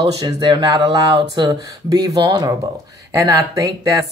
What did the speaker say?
Emotions. They're not allowed to be vulnerable. And I think that's